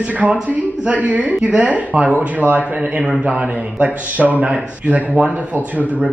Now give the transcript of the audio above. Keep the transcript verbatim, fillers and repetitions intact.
Mister Conti, is that you? You there? Hi, what would you like for an in-room dining? Like, so nice. She's like, wonderful, two of the rib.